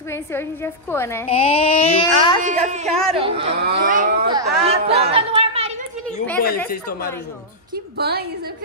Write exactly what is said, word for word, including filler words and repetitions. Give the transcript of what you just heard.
Conheceu, a gente já ficou, né? É. Ah, vocês já ficaram? Ah, tá. Ah, tá. No armarinho de limpeza E o banho que vocês tomaram junto? Que banho?